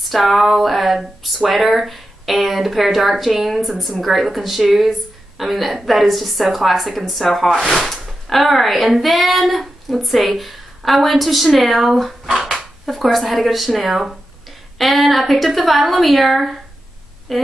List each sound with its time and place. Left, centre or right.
0.1 s speech: centre
12.3 s speech: centre
12.5 s speech: centre